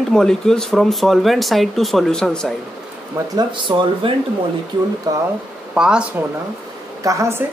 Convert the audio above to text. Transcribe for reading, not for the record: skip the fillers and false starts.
Molecules from solvent side to solution side, मतलब solvent molecule का पास होना कहाँ से?